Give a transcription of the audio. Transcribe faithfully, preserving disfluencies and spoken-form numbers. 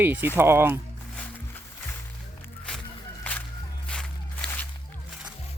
สีทอง